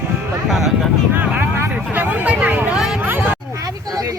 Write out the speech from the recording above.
อย่าเพิ่งไปไหนเลย พี่ก็เลย